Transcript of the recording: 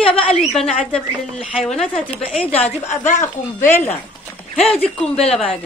بقى للبني آدم للحيوانات هتبقى إيه؟ ده هتبقى بقى قنبلة. هي دي القنبلة بقى يا جماعة.